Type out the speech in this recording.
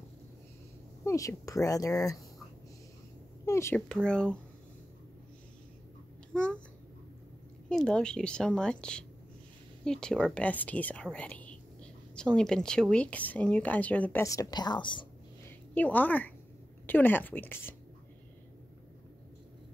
Here's your brother. Here's your bro. Huh? He loves you so much. You two are besties already. It's only been 2 weeks, and you guys are the best of pals. You are. 2.5 weeks.